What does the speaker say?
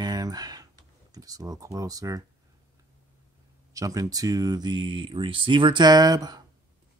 And get this a little closer. Jump into the receiver tab.